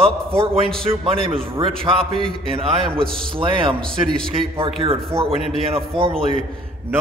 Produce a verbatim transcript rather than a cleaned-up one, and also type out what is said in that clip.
Up, Fort Wayne Soup. My name is Rich Hoppe, and I am with Slam City Skate Park here in Fort Wayne, Indiana, formerly known.